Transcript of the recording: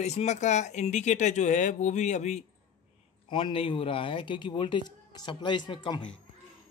इसमें का इंडिकेटर जो है वो भी अभी ऑन नहीं हो रहा है क्योंकि वोल्टेज सप्लाई इसमें कम है।